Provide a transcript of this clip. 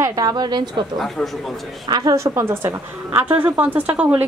এটা আবার রেঞ্জ কত? 1850। 1850 টাকা। 1850 টাকা হলে।